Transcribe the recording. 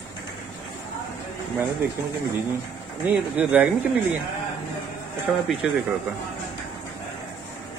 मैंने देखी, मुझे मिली नहीं। नहीं, रैक में मिली है। अच्छा, मैं पीछे देख रहा था।